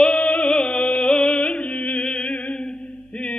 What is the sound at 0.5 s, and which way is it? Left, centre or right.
Music, centre.